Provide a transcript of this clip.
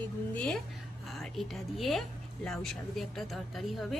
বেগুন দিয়ে, আর এটা দিয়ে লাউ শাক দিয়ে একটা তরকারি হবে।